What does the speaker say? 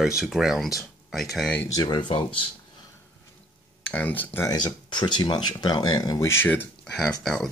To ground, aka 0 volts, and that is pretty much about it, and we should have out of